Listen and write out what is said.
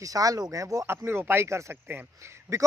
किसान लोग हैं वो अपनी रोपाई कर सकते हैं।